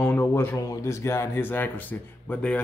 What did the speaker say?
I don't know what's wrong with this guy and his accuracy, but they are.